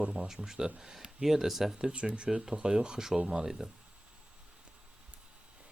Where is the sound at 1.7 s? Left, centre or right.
Right.